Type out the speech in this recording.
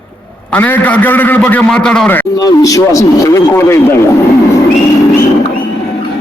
ಅನೇಕ ಹಗರಣಗಳ ಬಗ್ಗೆ ಮಾತಾಡವ್ರೆ. ವಿಶ್ವಾಸ ತೆಗೆದುಕೊಳ್ಳದೆ ಇದ್ದಾಗ.